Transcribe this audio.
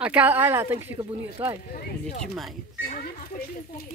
Olha lá, tem que fica bonito, olha. Bonito demais.